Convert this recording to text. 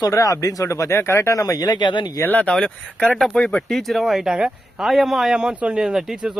சொல்ற அப்படின்னு சொல்லிட்டு பார்த்தீங்கன்னா கரெக்டா நம்ம இலக்கியா தான் எல்லா தகவலையும் கரெக்டா போய் இப்ப டீச்சராகவும் ஆயிட்டாங்க. ஆயாமா ஆயாமான்னு சொல்லி இருந்த டீச்சர்ஸ்.